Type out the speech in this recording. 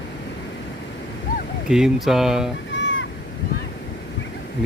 किहीमचा.